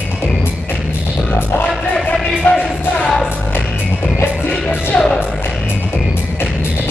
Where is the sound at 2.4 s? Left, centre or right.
Left.